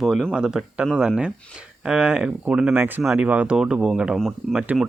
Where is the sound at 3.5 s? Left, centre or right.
Centre.